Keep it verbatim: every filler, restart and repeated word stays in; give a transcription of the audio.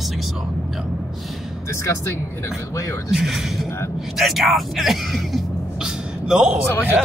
So yeah. Disgusting in a good way or disgusting in a bad way? Disgusting! No. So what you